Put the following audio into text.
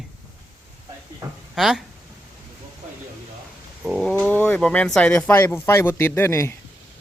ฮะ โอ้ยบ่แม่นใส่แต่ไฟไฟบ่ติดเด้อนี่